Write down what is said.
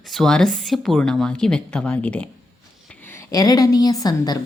ಸ್ವಾರಸ್ಯಪೂರ್ಣವಾಗಿ ವ್ಯಕ್ತವಾಗಿದೆ. ಎರಡನೆಯ ಸಂದರ್ಭ.